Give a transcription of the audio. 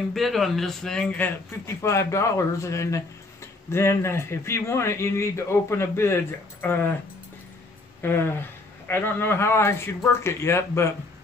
Bid on this thing at $55, and then if you want it, you need to open a bid. I don't know how I should work it yet, but.